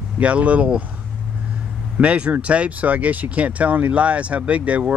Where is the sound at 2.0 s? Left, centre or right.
Right.